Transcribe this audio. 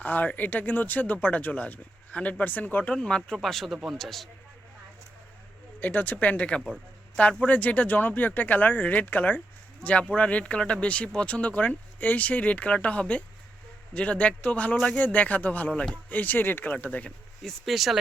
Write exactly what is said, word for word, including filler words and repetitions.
আর এটা কিন্তু হচ্ছে দোপাট্টা চলে আসবে, hundred percent cotton, মাত্র পাঁচশত পঞ্চাশ। এটা হচ্ছে প্যান্টের কাপড়। তারপরে যেটা জনপ্রিয় একটা colour, red colour, যে আপুরা রেড কালারটা বেশি পছন্দ করেন, এই সেই রেড কালারটা হবে, যেটা দেখতেও ভালো লাগে, দেখাতেও ভালো লাগে। এই সেই রেড কালারটা দেখেন, স্পেশাল।